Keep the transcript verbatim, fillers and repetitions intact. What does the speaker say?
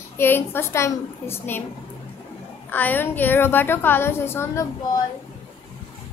Hearing first time his name. I don't care. Roberto Carlos is on the ball.